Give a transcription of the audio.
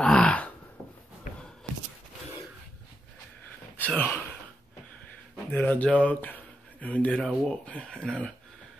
So, did I jog and we did our walk, and I